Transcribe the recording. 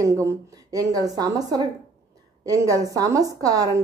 எங்கும் எங்கள் சமஸ்காரங்கள்.